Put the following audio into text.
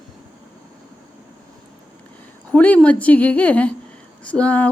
ಹುಳಿ ಮಜ್ಜಿಗೆಗೆ.